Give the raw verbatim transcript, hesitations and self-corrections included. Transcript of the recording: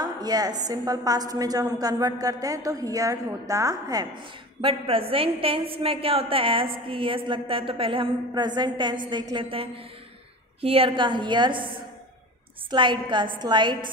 Yes, simple past में जब हम कन्वर्ट करते हैं तो हियर्ड होता है। But present tense में क्या होता है, एस की एस लगता है। तो पहले हम प्रेजेंट टेंस देख लेते हैं। हियर का हियर्स, स्लाइड का स्लाइड्स।